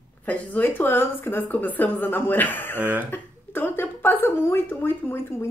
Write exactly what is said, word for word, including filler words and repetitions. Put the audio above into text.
Faz dezoito anos que nós começamos a namorar. É. Então o tempo passa muito, muito, muito, muito.